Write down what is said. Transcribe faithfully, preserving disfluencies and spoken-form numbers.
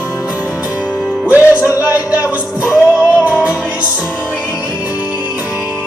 Where's the light that was promised me?